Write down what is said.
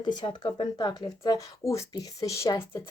Десятка пентаклів — це успіх, це щастя.